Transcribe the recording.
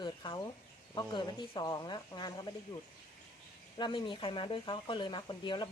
กิดเขาเขาเกิดวันที่2แล้วงานเขาไม่ได้หยุด แล้วไม่มีใครมาด้วยเขาก็เลยมาคนเดียวแล้ว